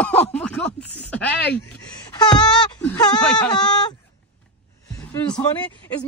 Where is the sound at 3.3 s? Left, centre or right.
Centre.